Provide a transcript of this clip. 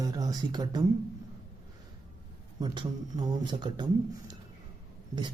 ராசி கட்டம் மற்றும் நவாம்ச கட்டம்.